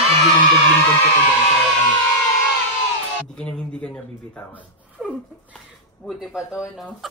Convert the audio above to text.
Maglilundag-lundag ka pa dyan, kaya ka niya. Hindi ka niya bibitawan. Buti pa to, no?